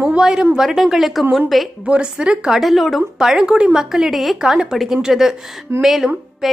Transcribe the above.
3000 வருடங்களுக்கு முன்பே ஒரு சிறு கடலோடும் பழங்குடி மக்களிடையே காணப்படுகின்றது. மேலும்.